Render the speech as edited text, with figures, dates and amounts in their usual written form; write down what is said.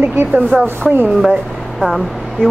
To keep themselves clean, but you